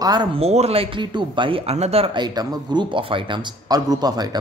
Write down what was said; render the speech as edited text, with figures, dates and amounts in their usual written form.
Are more likely to buy another item, a group of items or group of items.